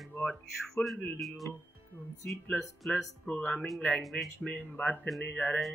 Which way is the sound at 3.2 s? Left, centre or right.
Centre.